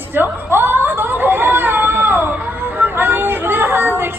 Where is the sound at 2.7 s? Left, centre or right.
Right.